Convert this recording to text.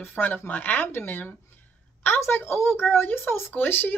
The front of my abdomen, I was like, oh girl, you so squishy.